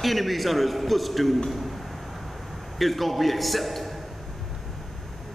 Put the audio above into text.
Enemies under his footstool is going to be accepted.